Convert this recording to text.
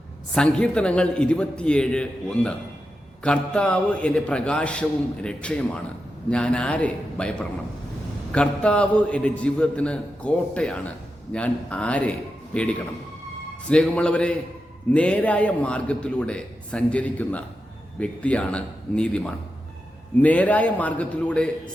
സങ്കീർത്തനങ്ങൾ 27:1. കർത്താവ് എന്റെ പ്രകാശവും രക്ഷയുമാണ്, ഞാൻ ആരെ ഭയപ്പെടണം? കർത്താവ് എന്റെ ജീവിതത്തിന് കോട്ടയാണ്, ഞാൻ ആരെ പേടിക്കണം? സ്നേഹമുള്ളവരെ, നേരായ മാർഗത്തിലൂടെ സഞ്ചരിക്കുന്ന വ്യക്തിയാണ് നീതിമാൻ. നേരായ മാർഗത്തിലൂടെ.